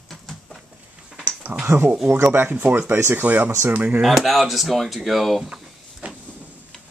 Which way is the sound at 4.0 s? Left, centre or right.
Centre.